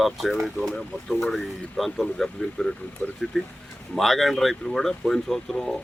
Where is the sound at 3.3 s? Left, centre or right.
Centre.